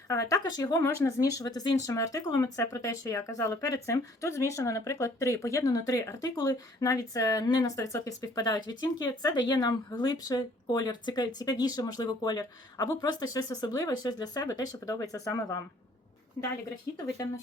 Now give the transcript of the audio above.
Також його можна змішувати з іншими артикулами, це про те, що я казала перед цим. Тут змішано, наприклад, поєднано три артикули, навіть це не на 100% співпадають відтінки. Це дає нам глибший колір, цікавіший, можливо, колір, або просто щось особливе, щось для себе, те, що подобається саме вам. Далі графітовий темно.